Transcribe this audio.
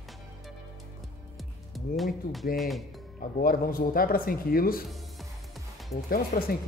Muito bem. Agora vamos voltar para 100 quilos. Voltamos para 100